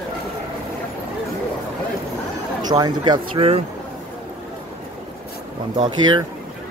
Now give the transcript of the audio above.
Trying to get through. One dog here.